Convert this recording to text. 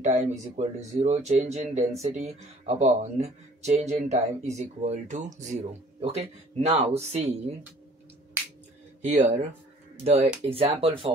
Time is equal to 0. Change in density upon change in time is equal to 0. Okay, now see here the example.